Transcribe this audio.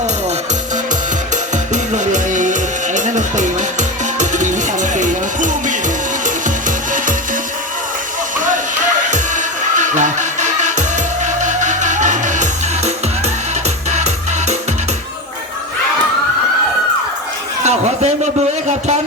ที่โรงเรียนไอ้นั่นดนตรีไหม มีวิชาดนตรีใช่ไหม เหรอ เอาขอเสียงปรบมือให้กับชั้น